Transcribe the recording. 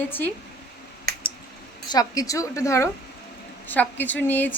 নিয়েছি সব কিছু, একটু ধরো, সব কিছু নিয়েছি।